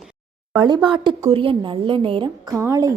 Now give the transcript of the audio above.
வழிபாட்டுக்குரிய நல்ல நேரம் காலை.